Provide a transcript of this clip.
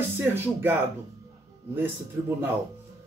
Ser julgado nesse tribunal.